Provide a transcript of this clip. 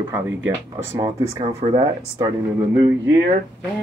You'll probably get a small discount for that starting in the new year.